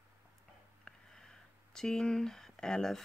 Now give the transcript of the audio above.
10, 11.